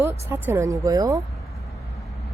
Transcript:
4,000원이고요.